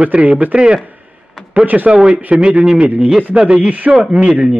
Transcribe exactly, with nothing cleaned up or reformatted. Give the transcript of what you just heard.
Быстрее и быстрее, по часовой все медленнее и медленнее. Если надо еще медленнее,